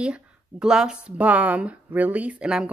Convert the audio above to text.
Gloss Bomb Release, and I'm